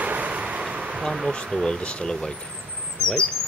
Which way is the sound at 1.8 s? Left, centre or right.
Left.